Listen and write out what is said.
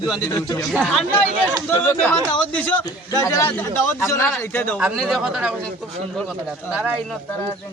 আর না, এই সুন্দর মেহমান দাওয়াত দিছো, যারা দাওয়াত দিছো না, এটা দাও। আপনি যে কথাটা কইছেন, খুব সুন্দর কথাটা। তারা ইনো, তারা।